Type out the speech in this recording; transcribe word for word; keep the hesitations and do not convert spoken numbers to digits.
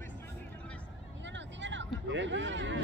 Sígalo, sígalo. Bien, bien.